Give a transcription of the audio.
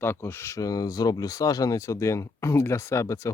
Також зроблю саджанець один для себе. Це.